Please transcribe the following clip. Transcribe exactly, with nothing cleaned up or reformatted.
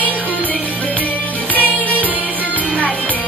Een goed ding, de ding, is een prima idee.